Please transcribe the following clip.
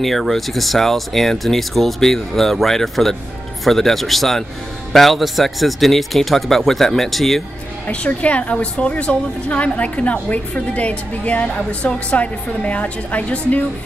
Near Rosie Casals and Denise Goolsby, the writer for the Desert Sun. Battle of the Sexes. Denise, can you talk about what that meant to you? I sure can. I was 12 years old at the time, and I could not wait for the day to begin. I was so excited for the match. I just knew